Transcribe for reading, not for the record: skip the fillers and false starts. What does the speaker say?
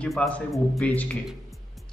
के पास है वो बेच के।